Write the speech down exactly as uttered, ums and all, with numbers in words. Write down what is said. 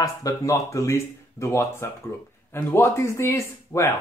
Last but not the least, the WhatsApp group. And what is this? Well,